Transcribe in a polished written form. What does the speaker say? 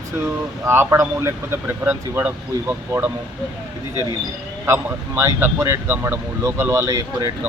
ఆపడము లేకపోతే ప్రిఫరెన్స్ ఇవ్వకపోవడము ఇది జరిగింది. మావి తక్కువ రేటుకి అమ్మడము, లోకల్ వాళ్ళే ఎక్కువ రేటుకి.